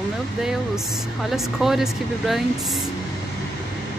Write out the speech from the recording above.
Meu Deus, olha as cores que vibrantes.